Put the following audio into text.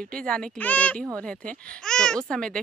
Duty जाने के लिए रेडी हो रहे थे, तो उस समय।